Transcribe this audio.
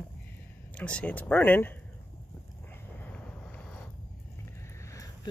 Let's see, it's burning.